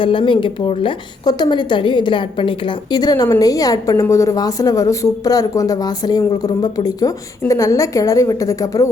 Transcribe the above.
எல்லாமே இங்கே போடல. கொத்தமல்லி தழையும் இதில் ஆட் பண்ணிக்கலாம். இதில் நம்ம நெய் ஆட் பண்ணும்போது ஒரு வாசனை வரும், சூப்பராக இருக்கும். அந்த வாசனையும் உங்களுக்கு ரொம்ப பிடிக்கும். இந்த நல்லா கிளறி விட்டதுக்கப்புறம்.